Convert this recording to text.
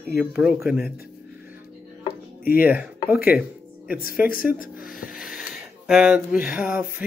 You broken it. Yeah, okay, it's fixed. And we have